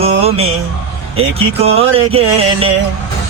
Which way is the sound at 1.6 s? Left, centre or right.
Centre.